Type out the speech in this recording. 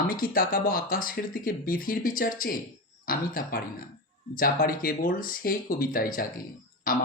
আমি কি তাকাবো আকাশের দিকে বিধির বিচার চেয়ে? আমি তা পারি না। যা পারি কেবল সেই কবিতায় জাগে। আমার।